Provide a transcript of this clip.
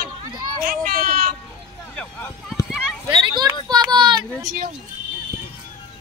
Very good Pawan.